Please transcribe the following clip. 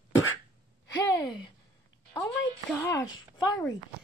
Hey! Oh my gosh, Firey!